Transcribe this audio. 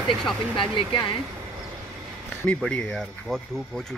एक shopping bag लेके आए हैं। गर्मी बड़ी है यार, बहुत धूप हो चुकी।